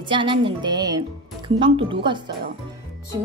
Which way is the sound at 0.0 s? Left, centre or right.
Centre.